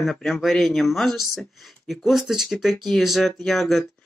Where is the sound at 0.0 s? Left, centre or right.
Centre.